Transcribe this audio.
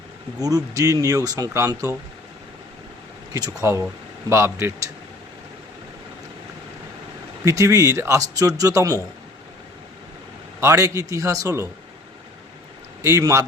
Group D নিয়োগ সংক্রান্ত কিছু খবর বা আপডেট। পৃথিবীর আশ্চর্যতম আরেক ইতিহাস হলো এই।